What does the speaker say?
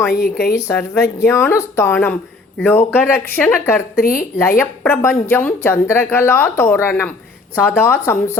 நாயிகை சர்வஜானஸ்தானம் லோகரக்ஷண கர்த்ரி லயப்பிரபஞ்சம் சந்திரகலா தோரணம் சதா.